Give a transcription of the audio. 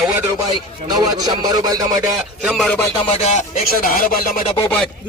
90 रुपये, 90, 100 रुपये टमाटर, 100 रुपये टमाटर, 110 रुपये टमाटर पोपट.